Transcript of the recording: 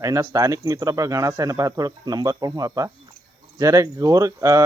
અહીંના સ્થાનિક મિત્રો પણ ઘણા છે, એના પાસે થોડોક નંબર પણ હું આપા. જ્યારે ઘોર.